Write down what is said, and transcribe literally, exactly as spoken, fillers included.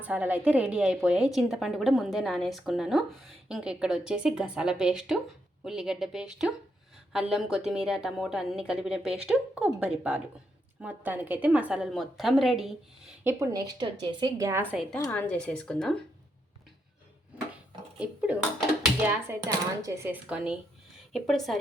మసాలాలు అయితే రెడీ అయిపోయాయి. చింతపండు కూడా ముందే నానేసుకున్నాను. ఇంకా ఇక్కడ వచ్చేసి గసాల పేస్టు, ఉల్లిగడ్డ పేస్టు, అల్లం, కొత్తిమీర, టమోటా అన్నీ కలిపిన పేస్టు, కొబ్బరి పాలు. మొత్తానికైతే మసాలాలు మొత్తం రెడీ. ఇప్పుడు నెక్స్ట్ వచ్చేసి గ్యాస్ అయితే ఆన్ చేసేసుకుందాం. ఇప్పుడు గ్యాస్ అయితే ఆన్ చేసేసుకొని ఇప్పుడు సరి.